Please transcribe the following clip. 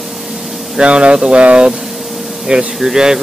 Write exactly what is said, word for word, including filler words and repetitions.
Ground out the weld. I got a screwdriver.